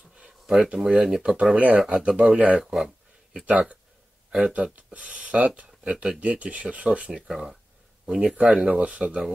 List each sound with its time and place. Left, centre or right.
0.7 s speech: centre
2.6 s speech: centre
3.4 s speech: right
7.2 s speech: centre